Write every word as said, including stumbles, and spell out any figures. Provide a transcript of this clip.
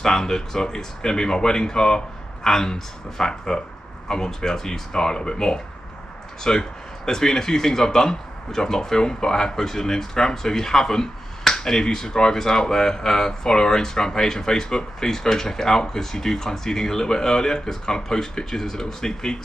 Standard, because it's gonna be my wedding car and the fact that I want to be able to use the car a little bit more. So there's been a few things I've done which I've not filmed, but I have posted on Instagram. So if you haven't, any of you subscribers out there, uh, follow our Instagram page and Facebook, please go and check it out, because you do kind of see things a little bit earlier, because I kind of post pictures as a little sneak peek.